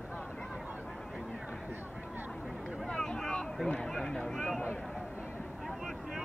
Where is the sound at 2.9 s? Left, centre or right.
Centre.